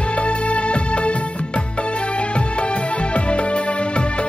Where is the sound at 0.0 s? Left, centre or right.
Left.